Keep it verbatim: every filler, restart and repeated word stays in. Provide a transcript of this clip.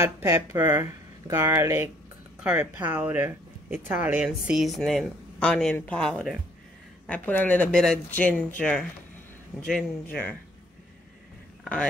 Hot pepper, garlic, curry powder, Italian seasoning, onion powder. I put a little bit of ginger, ginger. I